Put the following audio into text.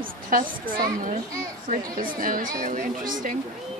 Those tusks on the ridge of his nose are really interesting.